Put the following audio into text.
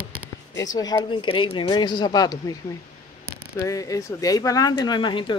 Eso es algo increíble. Miren esos zapatos, miren, miren. Eso, de ahí para adelante no hay más gente.